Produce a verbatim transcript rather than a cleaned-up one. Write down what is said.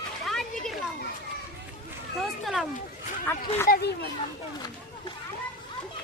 చూస్తున్నాం, అట్లుంటది.